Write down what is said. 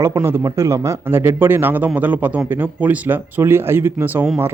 கொலை பண்ணது மட்டும் இல்லாம அந்த டெட் பாடியை நாங்க தான் முதல்ல பார்த்தோம் அப்படின்னு போலீஸ்ல சொல்லி ஐ விட்னஸாவும்.